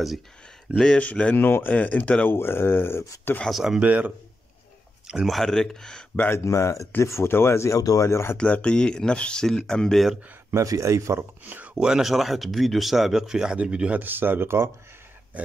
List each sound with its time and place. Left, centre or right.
0.7 s speech: centre
1.3 s speech: left
2.2 s speech: left
3.4 s speech: centre
3.8 s speech: right
5.2 s speech: centre
6.1 s speech: left
6.4 s speech: left
8.4 s speech: centre
10.5 s speech: right
11.1 s speech: right
11.7 s speech: centre; by 14.7 s right